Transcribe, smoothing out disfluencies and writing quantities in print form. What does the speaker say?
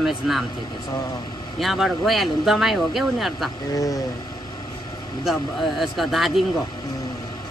रमेश नाम थियो त्यसको। यहाँबाट गइहाल्यो, दमाई हो क्या उनीहरू त। ए। यसको धादिङको।